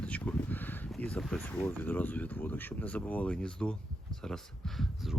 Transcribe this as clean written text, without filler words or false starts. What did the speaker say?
І запрацював відразу відводок. Щоб не забивали гніздо, зараз зроблю.